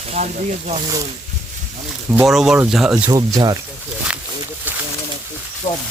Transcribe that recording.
চারিদিকে জঙ্গল, বড় বড় ঝোপঝাড়। সব।